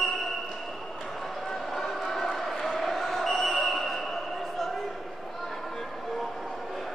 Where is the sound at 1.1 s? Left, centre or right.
Centre.